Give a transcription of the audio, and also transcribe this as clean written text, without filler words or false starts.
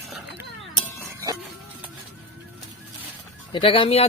এটাকে আমি আর